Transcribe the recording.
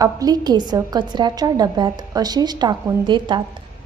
आपली केसं कचऱ्याच्या डब्यात अशीच टाकून देतात.